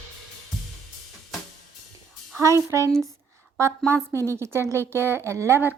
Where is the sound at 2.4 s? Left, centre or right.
Right.